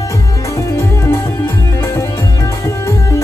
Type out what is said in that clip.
(no speech)